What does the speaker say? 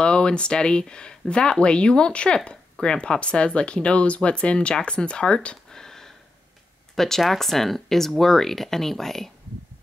And steady. That way you won't trip, Grandpop says, like he knows what's in Jackson's heart. But Jackson is worried anyway.